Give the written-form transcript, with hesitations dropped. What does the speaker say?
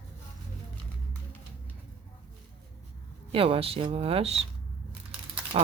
Yavaş yavaş.